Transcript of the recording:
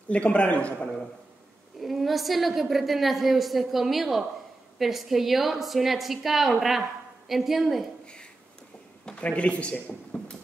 Le compraremos ropa nueva. No sé lo que pretende hacer usted conmigo, pero es que yo soy una chica honrada, ¿entiende? Tranquilícese.